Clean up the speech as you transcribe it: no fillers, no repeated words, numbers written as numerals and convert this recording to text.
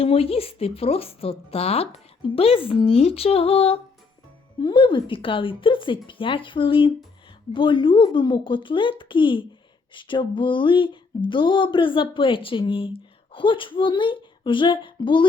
Їсти просто так, без нічого. Ми випікали 35 хвилин, бо любимо котлетки, щоб були добре запечені, хоч вони вже були.